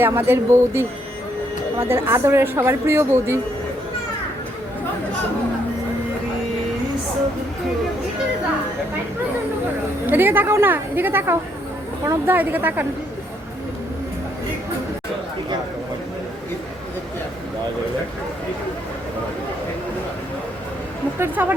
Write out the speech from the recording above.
আমাদের বৌদি, আমাদের আদরের সবার প্রিয় বৌদি। এদিকে তাকাও না, এদিকে তাকাও প্রণবদা, এদিকে তাকান। মুখটা সবার।